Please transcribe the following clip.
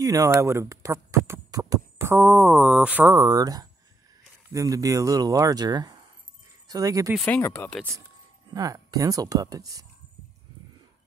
You know, I would have preferred them to be a little larger so they could be finger puppets, not pencil puppets.